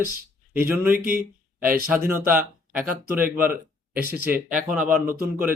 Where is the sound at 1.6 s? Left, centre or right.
Right.